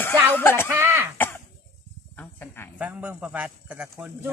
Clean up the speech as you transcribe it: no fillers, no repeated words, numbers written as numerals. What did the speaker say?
เจ้าบุละค่ะ เอ้าฉันอาย ฟังเบิ่งประวัติแต่ละคน